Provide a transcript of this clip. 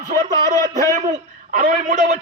సువార్త 6వ అధ్యాయము 63వ.